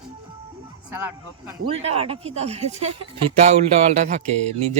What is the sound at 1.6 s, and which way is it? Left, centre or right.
Speech, centre.